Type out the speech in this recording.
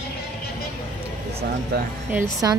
El Santa. El Santa.